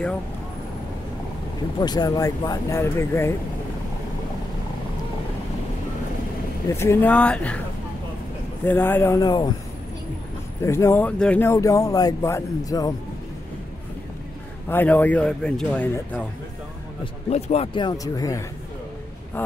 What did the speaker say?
If you push that like button, that'd be great. If you're not, then I don't know. There's no don't like button, so I know you're enjoying it though. Let's walk down through here.